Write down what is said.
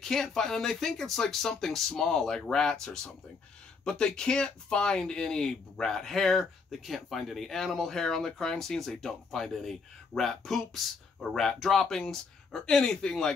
Can't find, and they think it's like something small, like rats or something, but they can't find any rat hair. They can't find any animal hair on the crime scenes. They don't find any rat poops or rat droppings or anything like